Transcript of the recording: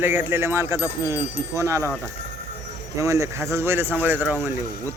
घेतलेल्या मालकाचा फोन आला होता. ते म्हणले खासच बैल सांभाळत राव म्हणले.